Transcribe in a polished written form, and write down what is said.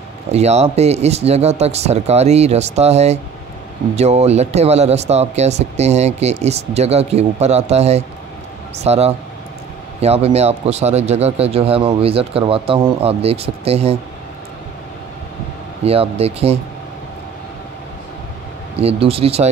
यहाँ पे इस जगह तक सरकारी रास्ता है, जो लट्ठे वाला रास्ता आप कह सकते हैं कि इस जगह के ऊपर आता है सारा। यहाँ पे मैं आपको सारे जगह का जो है मैं विज़िट करवाता हूँ, आप देख सकते हैं। ये आप देखें, ये दूसरी साइड।